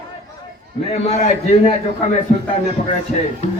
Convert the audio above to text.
મેં મારા જીવના જોખમે સુલતાનને પકડ્યો છે.